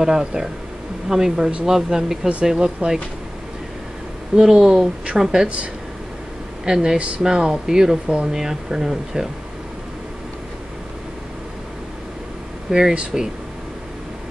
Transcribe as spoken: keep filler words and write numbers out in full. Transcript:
Out there. Hummingbirds love them because they look like little trumpets, and they smell beautiful in the afternoon too. Very sweet.